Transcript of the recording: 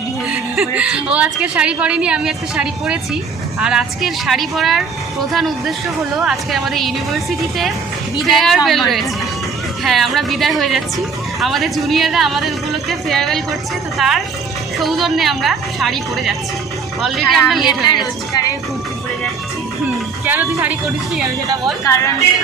ও আজকে শাড়ি পরেনি, আমি আজকে শাড়ি পরেছি। আর আজকের শাড়ি পরার প্রধান উদ্দেশ্য হলো আজকে আমাদের ইউনিভার্সিটিতে ফেয়ারওয়েল রয়েছে। হ্যাঁ, আমরা বিদায় হয়ে যাচ্ছি। আমাদের জুনিয়ররা আমাদের উপলক্ষে ফেয়ারওয়েল করছে, তো তার সৌজন্যে আমরা শাড়ি পরে যাচ্ছি। অলরেডি আমরা লেট হয়ে গেছি। রোজগারের কুর্তি পরে যাচ্ছি। কেন তুই শাড়ি পরিস নি কেন সেটা বল? কারণ।